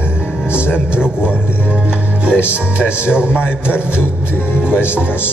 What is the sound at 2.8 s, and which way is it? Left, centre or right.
Speech, left.